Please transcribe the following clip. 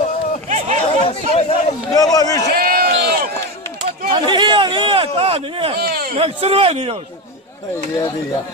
Nemoj više! A nije, ta nije. Nek crveni još. Jebi ga.